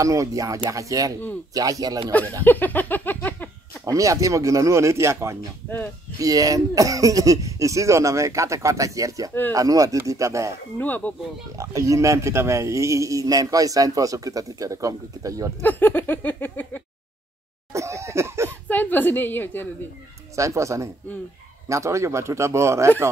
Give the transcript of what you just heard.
Anwoŋo dyaŋ ojako acel, ca acel anywalo daŋ. Omio atimo gin anwoŋo ni tye akonyo. Pien i season ame kate kot acel ca, anwoŋo adidit aber. Nwoŋo abobo. Yin nen kit ame, nen koŋ i signpost kit atye kede kom ki kit ayot. Signpost ni iyiko cente adi? Signpost ani? Ŋattoro oyubo atuta aboro, ento.